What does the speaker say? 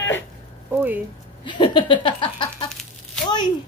Uy. Uy!